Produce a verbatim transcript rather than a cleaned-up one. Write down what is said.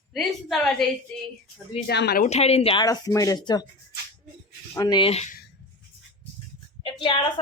Reels ઉતારવા જઈ હતી. દ્વિજા અમારે ઉઠાડીને તે આળસ મળે છે જો. અને એટલી આળસ.